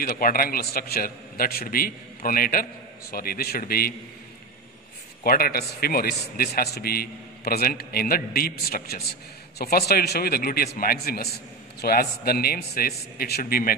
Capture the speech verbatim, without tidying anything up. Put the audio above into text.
The quadrangular structure, that should be pronator, sorry, this should be quadratus femoris. This has to be present in the deep structures. So first I will show you the gluteus maximus. So as the name says, it should be